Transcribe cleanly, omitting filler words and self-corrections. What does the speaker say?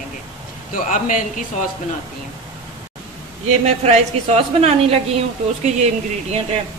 तो अब मैं इनकी सॉस बनाती हूँ। ये मैं फ्राइज़ की सॉस बनाने लगी हूँ, तो उसके ये इंग्रेडिएंट है।